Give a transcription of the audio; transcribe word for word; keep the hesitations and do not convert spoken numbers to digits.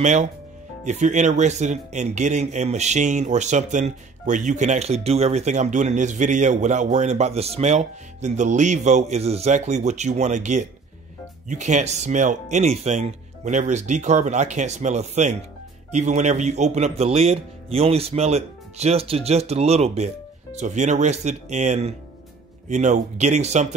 Smell. If you're interested in getting a machine or something where you can actually do everything I'm doing in this video without worrying about the smell, then the Levo is exactly what you want to get. You can't smell anything. Whenever it's decarbing, I can't smell a thing. Even whenever you open up the lid, you only smell it just to just a little bit. So if you're interested in, you know, getting something